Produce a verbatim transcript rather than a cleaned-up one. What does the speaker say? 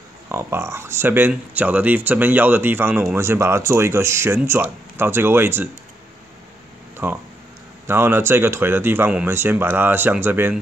好，把下边脚的地，这边腰的地方呢，我们先把它做一个旋转到这个位置，好，然后呢，这个腿的地方，我们先把它向这边。